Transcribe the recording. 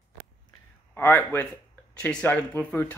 All right, with Chase Geiger, the Blue Food.